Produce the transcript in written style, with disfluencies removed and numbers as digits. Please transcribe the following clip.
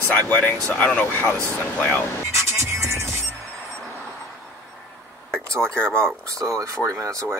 Side wedding, so I don't know how this is going to play out. That's all I care about. Still like 40 minutes away.